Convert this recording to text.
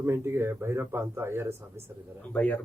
ಗೌರ್ಮೆಂಟಿಗೆ ಭೈರಪ್ಪ ಅಂತ IRS officer ಇದ್ದಾರೆ.